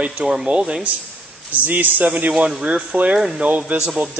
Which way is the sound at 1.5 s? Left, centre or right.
Right.